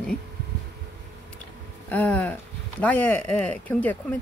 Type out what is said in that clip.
나의 경제 코멘트.